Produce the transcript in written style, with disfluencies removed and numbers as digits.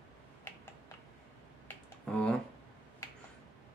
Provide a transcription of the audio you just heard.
Ооба.